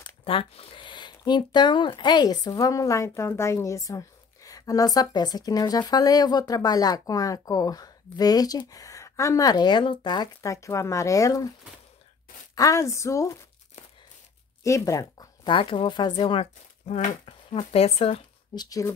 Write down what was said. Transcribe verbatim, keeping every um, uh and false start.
tá? Então, é isso. Vamos lá, então, dar início à nossa peça. Que nem eu já falei, eu vou trabalhar com a cor verde, amarelo, tá? Que tá aqui o amarelo, azul e branco, tá? Que eu vou fazer uma, uma, uma peça estilo